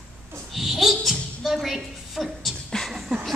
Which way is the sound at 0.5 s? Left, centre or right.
Centre.